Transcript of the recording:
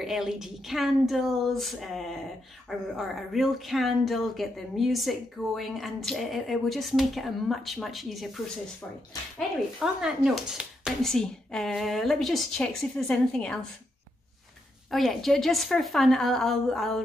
LED candles or a real candle, get the music going, and it will just make it a much, much easier process for you. Anyway, on that note, let me see. Let me just check, see if there's anything else. Oh yeah, just for fun, I'll